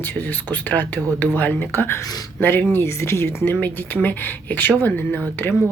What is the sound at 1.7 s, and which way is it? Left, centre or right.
Speech, left.